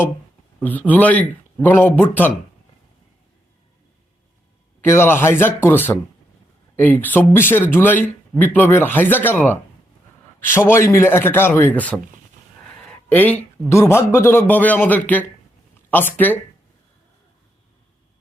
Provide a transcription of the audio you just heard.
জুলাই গণ অভ্যুত্থান কে যারা হাইজ্যাক করেছেন, এই 24-এর জুলাই বিপ্লবের হাইজ্যাকাররা সবাই মিলে একাকার হয়ে গেছেন। এই দুর্ভাগ্যজনকভাবে আমাদেরকে আজকে।